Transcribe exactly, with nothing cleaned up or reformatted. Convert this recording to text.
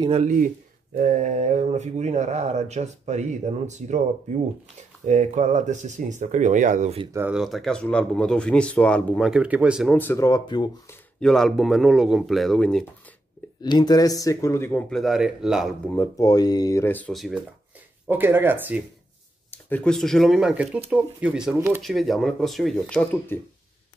Lì è una figurina rara, già sparita, non si trova più, eh, qua là a destra e a sinistra, ho capito, ma io la devo, la devo attaccare sull'album, ma devo finire sto album, anche perché poi se non si trova più io l'album non lo completo, quindi l'interesse è quello di completare l'album, poi il resto si vedrà. Ok ragazzi, per questo cielo mi manca è tutto, io vi saluto, ci vediamo nel prossimo video, ciao a tutti!